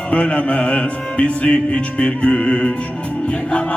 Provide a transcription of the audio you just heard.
Bölemez bizi hiçbir güç.